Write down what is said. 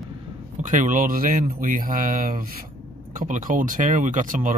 Okay, we're loaded in. We have a couple of codes here. We've got some other